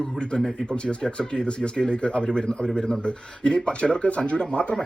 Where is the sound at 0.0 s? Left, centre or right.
Left.